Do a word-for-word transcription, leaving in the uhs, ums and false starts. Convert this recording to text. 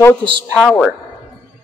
Showed His power.